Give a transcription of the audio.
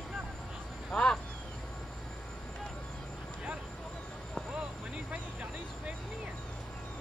हाँ। यार वो मनीष भाई कुछ ज्यादा ही स्ट्रेट नहीं है।